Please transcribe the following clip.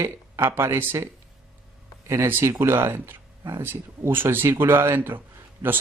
Aparece en el círculo de adentro. Es decir, uso el círculo de adentro, lo